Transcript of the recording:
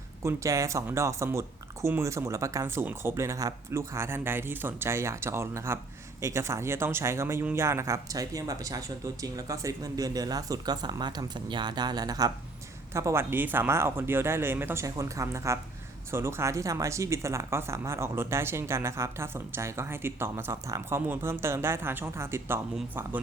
กุญแจ 2 ดอกสมุดคู่มือสมุดรับประกันศูนย์ครบเลยนะครับ ลูกค้าท่านใดที่สนใจอยากจะออกนะครับ เอกสารที่จะต้องใช้ก็ไม่ยุ่งยากนะครับ ใช้เพียงบัตรประชาชนตัวจริงแล้วก็สลิปเงินเดือนเดือนล่าสุดก็สามารถทำสัญญาได้แล้วนะครับ ถ้าประวัติดีสามารถออกคนเดียวได้เลยไม่ต้องใช้คนค้ำนะครับ ส่วนลูกค้าที่ทำอาชีพอิสระก็สามารถออกรถได้เช่นกันนะครับ ถ้าสนใจก็ให้ติดต่อมาสอบถามข้อมูลเพิ่มเติมได้ทางช่องทางติดต่อมุมขวาบน